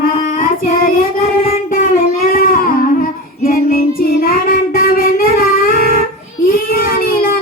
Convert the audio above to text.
ఆశ్చర్యకరుడంట వెన్నెల, జన్మించినాడంట వెన్నెల. ఈ.